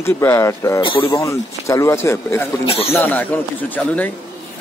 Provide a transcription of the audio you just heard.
কি পরিবহন চালু আছে? এক্সপোর্টিং? না না, এখনো কিছু চালু নেই।